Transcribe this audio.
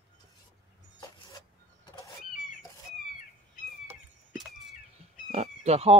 The